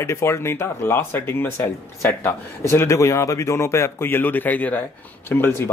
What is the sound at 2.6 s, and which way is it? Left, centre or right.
Speech, left.